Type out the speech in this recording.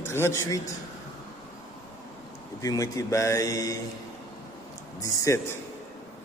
38, epi mwen te bay 17.